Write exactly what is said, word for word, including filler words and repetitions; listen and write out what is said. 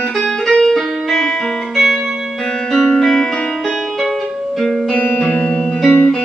(no speech)